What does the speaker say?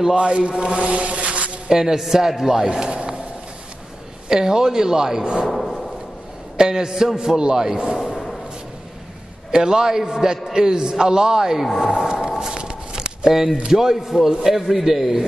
Life and a sad life, a holy life and a sinful life, a life that is alive and joyful every day.